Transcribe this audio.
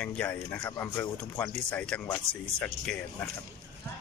งใหญ่นะครับอำเภออุทุมพรพิสัยจังหวัดศรีสะเกษนะครับ